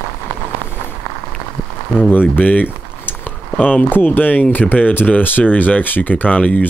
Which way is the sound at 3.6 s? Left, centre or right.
Left.